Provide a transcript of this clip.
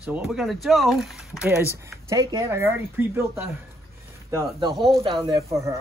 So what we're gonna do is take it. I already pre-built the hole down there for her.